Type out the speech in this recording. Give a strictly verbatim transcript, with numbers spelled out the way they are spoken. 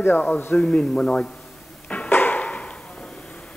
I'll zoom in when I.